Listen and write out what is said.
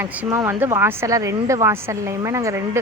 Maximum வந்து வாசலில் ரெண்டு வாசல்லையுமே நாங்கள் ரெண்டு.